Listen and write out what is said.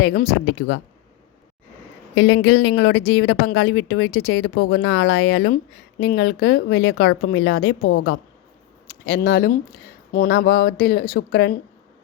പ്രത്യേകം ശ്രദ്ധിക്കുക. ഇല്ലെങ്കിൽ നിങ്ങളുടെ ജീവിത പങ്കാളി വിട്ടുവീഴ്ച ചെയ്തു പോകുന്ന ആളായാലും നിങ്ങൾക്ക് വലിയ കുഴപ്പമില്ലാതെ പോകാം. എന്നാലും മൂന്നാം ഭാവത്തിൽ ശുക്രൻ.